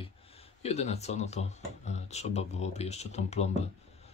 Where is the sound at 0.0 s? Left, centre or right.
Centre.